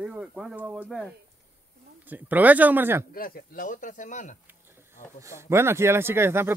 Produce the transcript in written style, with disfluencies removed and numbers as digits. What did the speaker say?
Digo, ¿cuándo va a volver? Sí. Provecho, don Marcial. Gracias. La otra semana. Bueno, aquí ya las chicas ya están preparando.